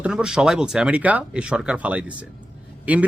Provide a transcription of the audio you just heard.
পর সবাই বলছে আমেরিকা এই সরকার ফালাই দিছে।